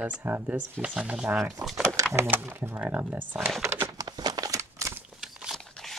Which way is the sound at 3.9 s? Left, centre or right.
Right.